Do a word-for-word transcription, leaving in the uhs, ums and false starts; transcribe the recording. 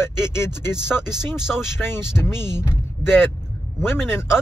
It, it, it, so, it seems so strange to me that women in other